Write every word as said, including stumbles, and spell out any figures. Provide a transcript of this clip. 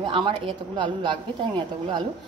আমার এতগুলো আলু লাগবে, তাই আমি এতগুলো আলু।